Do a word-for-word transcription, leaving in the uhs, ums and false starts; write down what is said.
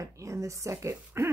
And the second.